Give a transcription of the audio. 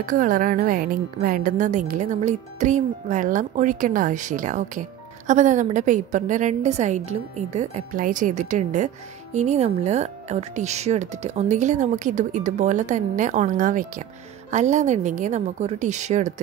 കളറാണ് വേണ്ടുന്നതെങ്കിൽ നമ്മൾ ഇത്രയും വെള്ളം ഒഴിക്കേണ്ട ആവശ്യമില്ല. ഓക്കെ, അപ്പോൾ അതാ നമ്മുടെ പേപ്പറിന്റെ രണ്ട് സൈഡിലും ഇത് അപ്ലൈ ചെയ്തിട്ടുണ്ട്. ഇനി നമ്മൾ ഒരു ടിഷ്യൂ എടുത്തിട്ട് ഒന്നുകിൽ നമുക്ക് ഇതുപോലെ തന്നെ ഉണങ്ങാൻ വെക്കാം, അല്ലാന്നുണ്ടെങ്കിൽ നമുക്കൊരു ടിഷ്യൂ എടുത്തിട്ട്.